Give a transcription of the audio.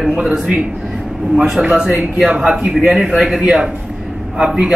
मोहम्मद रज़वी, माशाअल्लाह से इनकी आप हाथ की बिरयानी ट्राई करिए। आप भी।